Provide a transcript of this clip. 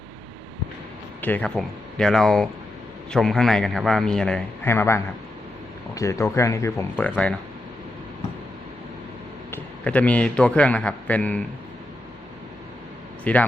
โอเคครับผม เดี๋ยวเรา ชมข้างในกันครับว่ามีอะไรให้มาบ้างครับ โอเค ตัวเครื่องนี้คือผมเปิดไว้เนาะ โอเคก็จะมีตัวเครื่องนะครับ เป็น สีดำ